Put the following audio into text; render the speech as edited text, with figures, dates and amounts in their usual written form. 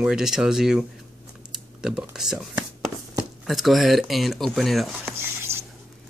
Where it just tells you the book. So let's go ahead and open it up.